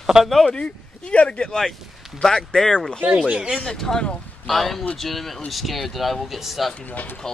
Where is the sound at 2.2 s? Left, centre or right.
Centre.